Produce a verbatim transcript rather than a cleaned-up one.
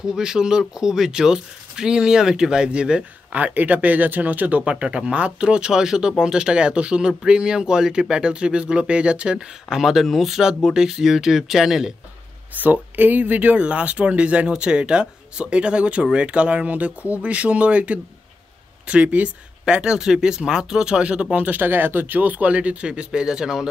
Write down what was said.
খুবই সুন্দর, খুবই জোস, প্রিমিয়াম একটি ভাইব দিবে। আর এটা পেয়ে যাচ্ছেন হচ্ছে দোপাট্টাটা মাত্র ছয়শত পঞ্চাশ টাকা। এত সুন্দর প্রিমিয়াম কোয়ালিটির প্যাটেল থ্রি পিসগুলো পেয়ে যাচ্ছেন আমাদের নুসরাত বুটিক্স ইউটিউব চ্যানেলে। সো এই ভিডিওর last one design হচ্ছে এটা। সো এটা থাকবে হচ্ছে রেড কালারের মধ্যে, খুবই সুন্দর একটি three piece, Patel three piece, মাত্র ছয়শত পঞ্চাশ টাকা। এত জোস কোয়ালিটির থ্রি পিস পেয়ে যাচ্ছেন আমাদের।